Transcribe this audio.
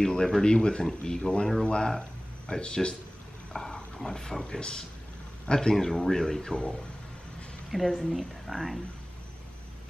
Liberty with an eagle in her lap. It's just, oh, come on, focus. That thing is really cool. It is a neat design.